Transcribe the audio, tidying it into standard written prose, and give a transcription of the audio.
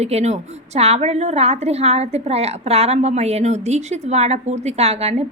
దొరికెను. చావడిలో రాత్రి హారతి ప్రారంభమయ్యెను. దీక్షిత్ వాడా పూర్తి కాగానే.